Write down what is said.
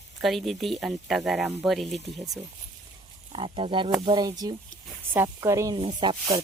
કરી દીધી અને તગારામાં ભરી લીધી હજુ. આ તગારું ભરાઈ ગયું, સાફ કરીને સાફ કરી.